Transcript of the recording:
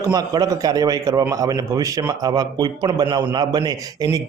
કડક કાર્યવાહી કરવામાં આવે અને ભવિષ્યમાં આવા કોઈ પણ બનાવ ના બને એની.